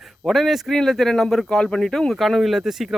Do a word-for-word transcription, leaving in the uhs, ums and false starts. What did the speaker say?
உடனே ஸ்க்ரீனில் தெரிய நம்பருக்கு கால் பண்ணிவிட்டு உங்கள் கனவு இல்லத்தை சீக்கிரம்.